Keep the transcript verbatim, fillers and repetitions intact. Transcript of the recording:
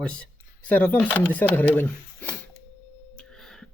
Ось. Все разом сімдесят гривень.